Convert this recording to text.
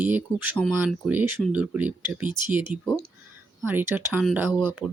দিয়ে খুব সমান করে সুন্দর করে এটা বিছিয়ে দিব। আর এটা ঠান্ডা হওয়া।